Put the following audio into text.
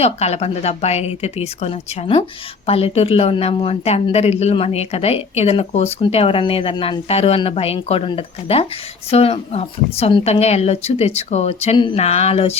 ఒక కలబంద దబ్బా అయితే తీసుకొని వచ్చాను. పల్లెటూరులో ఉన్నాము అంటే అందరి ఇల్లులు మనయే కదా, ఏదన్నా కోసుకుంటే ఎవరన్నా ఏదన్నా అంటారు అన్న భయం కూడా ఉండదు కదా. సో సొంతంగా వెళ్ళొచ్చు, తెచ్చుకోవచ్చు అని నా ఆలోచన.